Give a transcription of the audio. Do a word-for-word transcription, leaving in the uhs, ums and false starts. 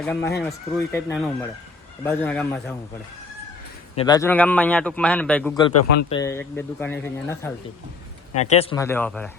ગામમાં છે ને સ્ક્રૂ ટાઈપના ન મળે, બાજુના ગામમાં જવું પડે. ને બાજુના ગામમાં અહીંયા ટૂંકમાં છે ને ભાઈ, ગૂગલ પે, ફોન પે એક બે દુકાને છે, અહીંયા નથી હાલતી, ત્યાં કેશમાં દેવા પડે.